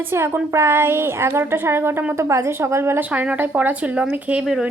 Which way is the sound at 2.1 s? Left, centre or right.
Right.